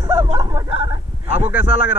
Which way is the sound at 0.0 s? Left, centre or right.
Right.